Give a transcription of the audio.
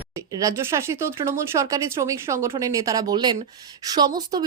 রাজ্য শাসিত তৃণমূল সরকারি শ্রমিক সংগঠনের নেতারা বললেন, সমস্ত।